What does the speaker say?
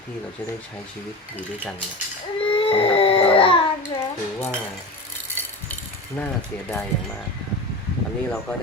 ที่เราจะได้ใช้ชีวิตอยู่ด้วยกันเนี่ย สำหรับเรา ถือว่า น่าเสียดายอย่างมากครับตอนนี้เราก็